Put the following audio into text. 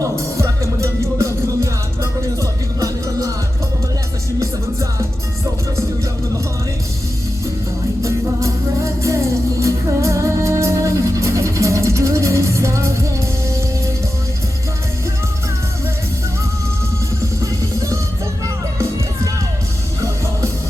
รักแต่เหมือนเดิมที่พวกเราคือบางงานรักเรายังสดที่กับร้านในตลาดเข้ามาแลกซาชิมิสับจา So fresh still young with my honey. ปล่อยมันบอกรักเธอกี่ครั้ง I can't do this all day.